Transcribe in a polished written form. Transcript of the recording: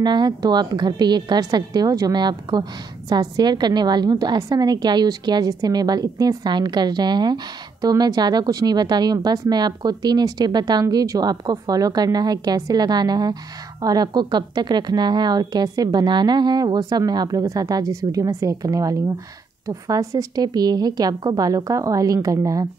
है तो आप घर पे ये कर सकते हो, जो मैं आपको साथ शेयर करने वाली हूँ। तो ऐसा मैंने क्या यूज़ किया जिससे मेरे बाल इतने शाइन कर रहे हैं, तो मैं ज़्यादा कुछ नहीं बता रही हूँ, बस मैं आपको 3 स्टेप बताऊँगी जो आपको फॉलो करना है, कैसे लगाना है और आपको कब तक रखना है और कैसे बनाना है, वो सब मैं आप लोगों के साथ आज इस वीडियो में शेयर करने वाली हूँ। तो फर्स्ट स्टेप ये है कि आपको बालों का ऑयलिंग करना है।